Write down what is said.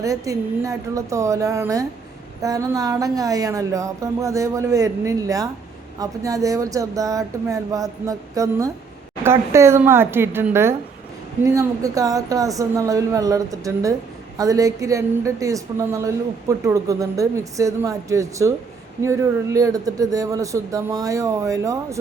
തിന്നായിട്ടുള്ള തോലാണ്, കാരണം നാടൻ കായാണല്ലോ. അപ്പോൾ നമുക്ക് അതേപോലെ വരുന്നില്ല. അപ്പോൾ ഞാൻ അതേപോലെ ചെറുതായിട്ട് മേൽഭാഗത്തു നിന്നൊക്കെ ഒന്ന് കട്ട് ചെയ്ത് മാറ്റിയിട്ടുണ്ട്. ഇനി നമുക്ക് കാ ഗ്ലാസ് എന്നുള്ളതിൽ വെള്ളം എടുത്തിട്ടുണ്ട്. അതിലേക്ക് 2 ടീസ്പൂൺ എന്നുള്ളതിൽ ഉപ്പിട്ട് കൊടുക്കുന്നുണ്ട്. മിക്സ് ചെയ്ത് മാറ്റി വെച്ചു. ഇനി ഒരു ഉരുളി എടുത്തിട്ട് ഇതേപോലെ ശുദ്ധമായ ഓയിലോ.